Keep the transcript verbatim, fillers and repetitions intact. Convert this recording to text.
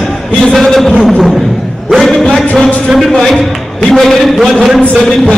He is out of the blue corner, wearing the black trunks trimmed in white. He weighed in at one hundred seventy pounds.